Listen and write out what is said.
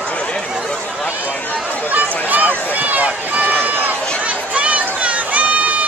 Do it anyway. Let the clock run. Let the 25-second clock run.